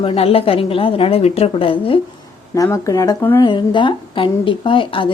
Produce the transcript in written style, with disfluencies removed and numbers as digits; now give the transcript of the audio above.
நல்ல காரியங்களை அதனால் விட்டுறக்கூடாது. நமக்கு நடக்கணும்னு இருந்தால் கண்டிப்பாக அது.